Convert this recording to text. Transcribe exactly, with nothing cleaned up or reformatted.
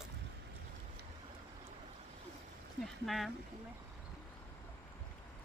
เนี่ยน้ำเห็นไหม